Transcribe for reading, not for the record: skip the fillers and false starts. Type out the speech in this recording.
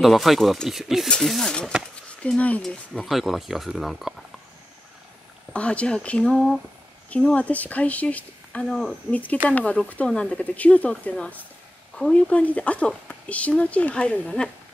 だ若い子だって、してないです。若い子な気がする、なんか。あ、じゃあ昨日私回収し、見つけたのが6頭なんだけど、9頭っていうのはこういう感じで、あと一瞬のうちに入るんだね。